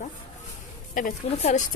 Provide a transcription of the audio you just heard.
Evet, bunu karıştır.